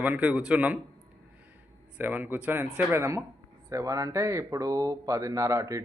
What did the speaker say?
7కి కూర్చున్నాం. 7 కూర్చొని ఎంతసేపు అయిందమ్మా? 7 అంటే ఇప్పుడు 10:30 అటు ఇటు.